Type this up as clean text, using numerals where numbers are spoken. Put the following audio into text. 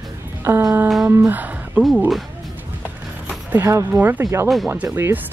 Ooh. They have more of the yellow ones at least.